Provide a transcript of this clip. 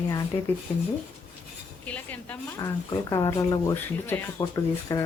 Aunty తిప్పింది. కిలోకి ఎంతమ్మా? ఆ అంకుల్ కవర్లలో పోసిండు చెక్క పొట్టు తీసుకురా.